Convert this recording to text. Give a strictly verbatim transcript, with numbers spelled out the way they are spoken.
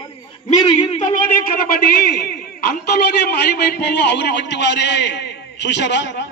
మీరు ఇంతలోనే కనబడి అంతలోనే మాయమైపోవు ఆవిరి వంటి వారే. చూశారా?